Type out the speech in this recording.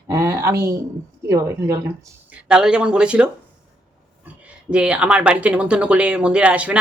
আমি কী বাবা এখানে জল কেন? দালাল যেমন বলেছিল যে আমার বাড়িতে নেমন্তন্ন করলে মন্দিরে আসবে না।